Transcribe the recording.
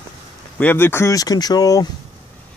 We have the cruise control.